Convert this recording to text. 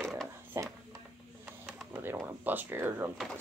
thing. Really don't want to bust your eardrums with this.